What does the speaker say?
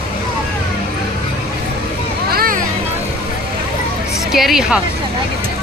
Scary ಹಾ.